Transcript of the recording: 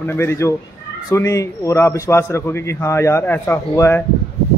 आपने मेरी जो सुनी और आप विश्वास रखोगे कि हाँ यार ऐसा हुआ है।